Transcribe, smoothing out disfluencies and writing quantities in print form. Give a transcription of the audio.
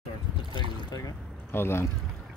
Hold on.